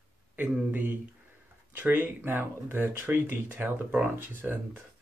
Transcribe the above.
In the tree, now the tree detail, the branches and